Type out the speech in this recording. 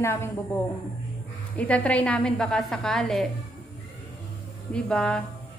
Naming bubong. Itatry namin baka sakali. 'Di ba?